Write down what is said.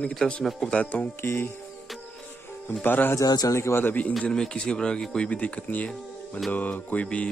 की तरफ से मैं आपको बताता हूँ कि 12,000 चलने के बाद अभी इंजन में किसी प्रकार की कोई भी दिक्कत नहीं है, मतलब कोई भी।